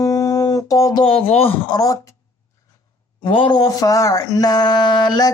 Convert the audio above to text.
আনকাদা যাহরাক ওয়ারাফা'না।